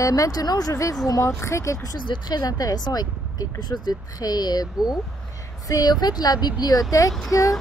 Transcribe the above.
Maintenant, je vais vous montrer quelque chose de très intéressant et quelque chose de très beau. C'est en fait la bibliothèque.